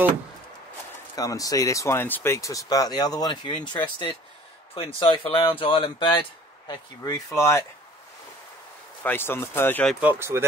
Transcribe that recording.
Come and see this one and speak to us about the other one if you're interested. Twin sofa lounge, island bed, Heki roof light, based on the Peugeot Boxer with